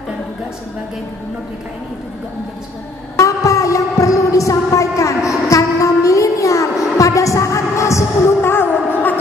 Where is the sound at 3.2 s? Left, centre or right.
Left.